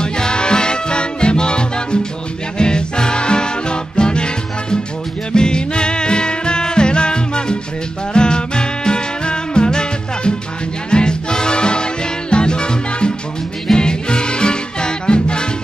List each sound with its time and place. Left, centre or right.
0.0 s music: left